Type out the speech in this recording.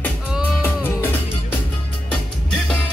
Oh.